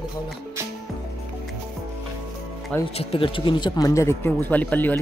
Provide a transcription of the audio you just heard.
दिखाओ ना भाई, उस छत पे गिर चुकी नीचे। मंजा देखते हैं उस वाली पल्ली वाली।